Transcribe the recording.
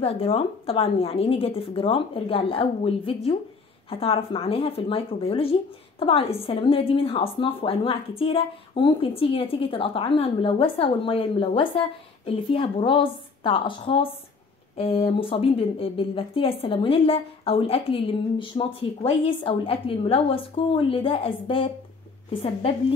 جرام. طبعا يعني إيه negative gram؟ ارجع لأول فيديو هتعرف معناها في ال microbiology. طبعا السالمونيلا دي منها أصناف وأنواع كتيرة، وممكن تيجي نتيجة الأطعمة الملوثة والمية الملوثة اللي فيها براز بتاع أشخاص مصابين بالبكتيريا السالمونيلا، أو الأكل اللي مش مطهي كويس، أو الأكل الملوث. كل ده أسباب تسبب لي.